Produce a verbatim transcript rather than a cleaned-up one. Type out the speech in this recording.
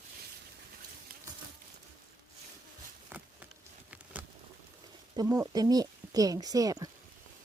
ตะมุตะมิแกงแซ่บ